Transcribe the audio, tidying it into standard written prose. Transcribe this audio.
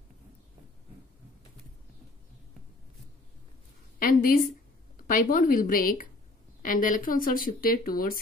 And this pi bond will break and the electrons are shifted towards